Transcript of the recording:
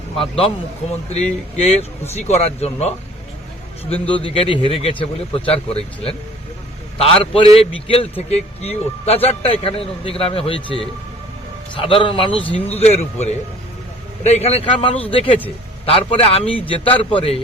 মাধ্যম মুখ্যমন্ত্রীকে খুশি করার জন্য শুভেন্দু অধিকারী হেরে গেছে বলে প্রচার করেছিলেন। তারপরে বিকেল থেকে কি অত্যাচারটা এখানে নন্দীগ্রামে হয়েছে সাধারণ মানুষ হিন্দুদের উপরে, এটা এখানকার মানুষ দেখেছে। তারপরে আমি জেতার পরে।